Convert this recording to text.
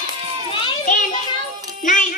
10, 9.